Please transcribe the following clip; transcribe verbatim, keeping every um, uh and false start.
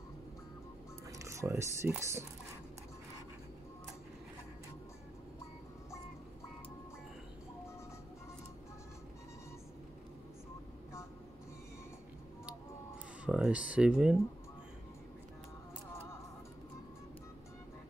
Five six. Five seven.